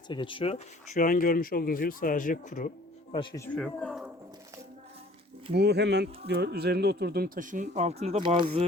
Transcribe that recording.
Geçiyor. Şu an görmüş olduğunuz gibi sadece kuru. Başka hiçbir şey yok. Bu hemen üzerinde oturduğum taşın altında da bazı